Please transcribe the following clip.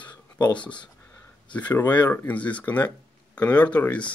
pulses. The firmware in this converter is